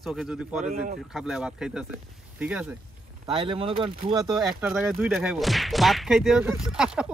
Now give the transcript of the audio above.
চোখে যদি পরে যে খাবলায় ভাত খাইতেছে, ঠিক আছে, তাইলে মনে করেন ঠুয়া তো একটার জায়গায় দুইটা খাইবো, ভাত খাইতে।